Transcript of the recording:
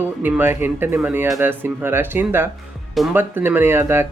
ನಿಮ್ಮ ಎಂಟನೇ ಮನೆಯಾದ ಸಿಂಹರಾಶಿಯಿಂದ ಒಂಬತ್ತನೇ ಮನೆಯಾದ.